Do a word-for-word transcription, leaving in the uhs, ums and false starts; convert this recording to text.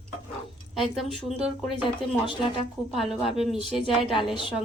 একদম সুন্দর করে, যাতে মশলাটা খুব ভালোভাবে মিশে যায় ডালের সঙ্গে।